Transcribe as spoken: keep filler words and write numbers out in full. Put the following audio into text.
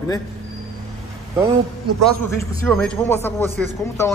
Né? Então, no próximo vídeo, possivelmente, eu vou mostrar pra vocês como tá.